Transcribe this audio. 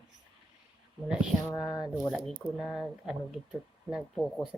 Muna siya nga do wala gid ko nag ano gid to nag-focus.